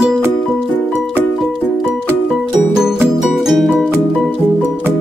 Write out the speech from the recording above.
(no speech)